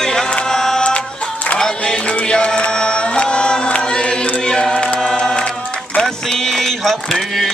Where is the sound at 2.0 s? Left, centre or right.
Left.